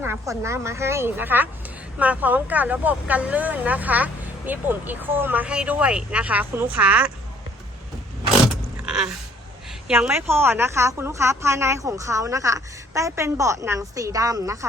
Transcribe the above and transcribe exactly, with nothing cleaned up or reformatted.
น้ำขวดน้ำมาให้นะคะ มาพร้อมกับระบบกันลื่นนะคะ มีปุ่ม Eco มาให้ด้วยนะคะ คุณลูกค้า อ่ะ ยังไม่พอนะคะ คุณลูกค้าภายในของเขานะคะ ได้เป็นเบาะหนังสีดำนะคะ